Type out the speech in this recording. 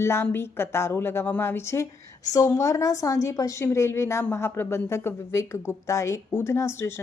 લાંબી કતારો લગાવવામાં આવી છે. સોમવારના સાંજે પશ્ચિમ રેલવેના મહાપ્રબંધક વિવેક ગુપ્તાએ ઉધના સ્ટેશન.